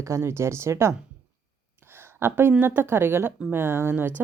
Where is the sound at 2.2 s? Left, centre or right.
Right.